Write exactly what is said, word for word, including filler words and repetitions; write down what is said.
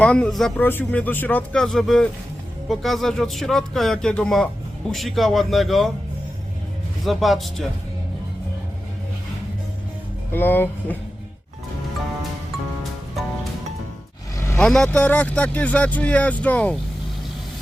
Pan zaprosił mnie do środka, żeby pokazać od środka, jakiego ma busika ładnego. Zobaczcie. Hello. A na torach takie rzeczy jeżdżą.